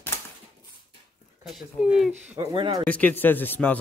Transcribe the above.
Cut this whole hand. We're not. This kid says it smells.